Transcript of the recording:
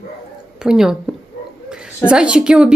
Понятно. Зайчики.